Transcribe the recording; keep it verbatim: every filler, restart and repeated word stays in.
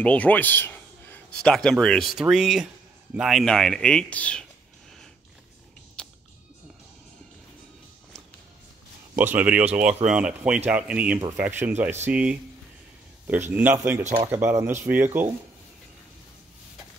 Rolls Royce. Stock number is three nine nine eight. Most of my videos, I walk around, I point out any imperfections I see. There's nothing to talk about on this vehicle.